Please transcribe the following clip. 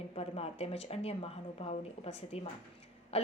પરમાર તેમજ અન્ય મહાનુભાવોની ઉપસ્થિતિમાં.